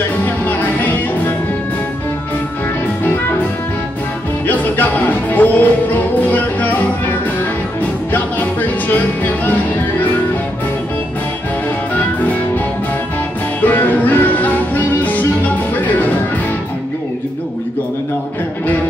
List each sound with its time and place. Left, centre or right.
0.2 s music: left
3.0 s music: left
4.5 s music: left
11.9 s music: left
13.6 s music: left